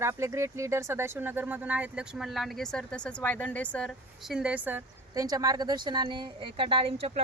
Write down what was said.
आपले great leader सदाशिवनगरमधून आहेत Laxman Landge sir, तसंच वायदंडे सर, शिंदे सर, त्यांच्या मार्गदर्शनाने एका डाळिंबच्या.